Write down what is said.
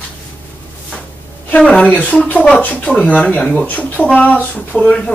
형을 하는 게 술토가 축토를 형하는 게 아니고 축토가 술토를.